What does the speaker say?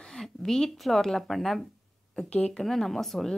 வீட் ஃப்ளோரில் பண்ண கேக்குன்னு நம்ம சொல்ல.